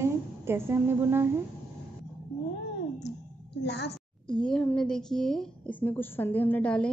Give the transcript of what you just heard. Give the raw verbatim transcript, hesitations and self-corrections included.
कैसे हमने बुना है। लास्ट। ये हमने देखिए इसमें कुछ फंदे हमने डाले।